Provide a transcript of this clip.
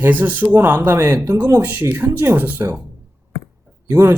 That을 쓰고 난 다음에 뜬금없이 현재형을 썼어요. 이거는.